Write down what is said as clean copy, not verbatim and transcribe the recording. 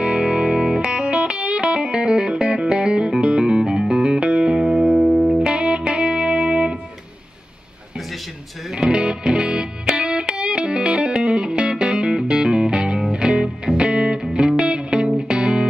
Position 2.